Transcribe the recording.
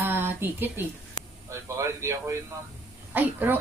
Ticket eh. Ay, baka hindi ako yun, ma'am. Ay,